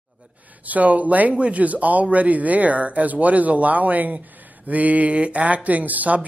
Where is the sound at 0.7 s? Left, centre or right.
Right.